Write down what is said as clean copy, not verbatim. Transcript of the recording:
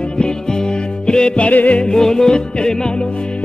Preparémonos, hermanos.